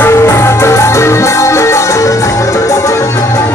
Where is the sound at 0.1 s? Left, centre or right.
Left.